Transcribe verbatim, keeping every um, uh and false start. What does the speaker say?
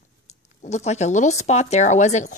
Looked like a little spot there. I wasn't